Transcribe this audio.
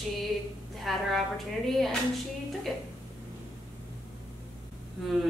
She had her opportunity and she took it.